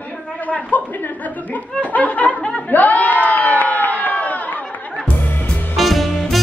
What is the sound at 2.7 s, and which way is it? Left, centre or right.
Crowd, left.